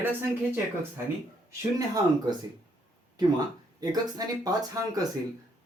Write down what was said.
संख्येच्या एकक स्थानी 0 हा अंक असेल किंवा एकक स्थानी 5 हा अंक असेल.